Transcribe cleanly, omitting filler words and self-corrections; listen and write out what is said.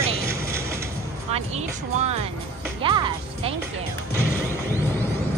On each one. Yes, thank you.